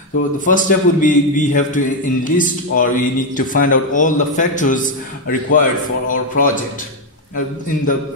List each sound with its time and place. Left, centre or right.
0.5 s speech: left